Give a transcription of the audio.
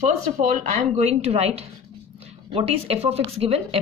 First of all, I am going to write what is f of x given.